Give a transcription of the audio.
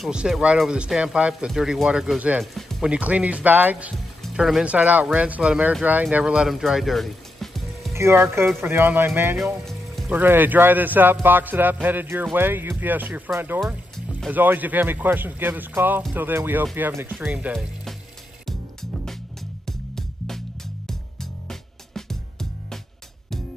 Will sit right over the standpipe. The dirty water goes in. When you clean these bags, turn them inside out, rinse, let them air dry, never let them dry dirty. QR code for the online manual. We're going to dry this up, box it up, headed your way, UPS to your front door. As always, if you have any questions, give us a call. Till then, we hope you have an extreme day.